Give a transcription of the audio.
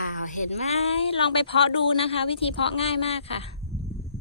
เห็นไหมลองไปเพาะดูนะคะ วิธีเพาะง่ายมากค่ะ